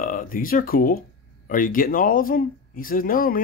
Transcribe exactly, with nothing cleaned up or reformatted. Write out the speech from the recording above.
Uh, these are cool. Are you getting all of them? He says, no, man.